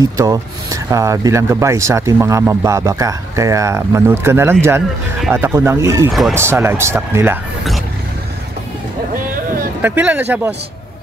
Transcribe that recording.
Dito bilang gabay sa ating mga mambabaka. Kaya manood ka na lang dyan at ako nang iikot sa livestock nila. Tagpila na siya, boss?